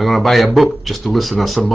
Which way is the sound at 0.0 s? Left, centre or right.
Centre.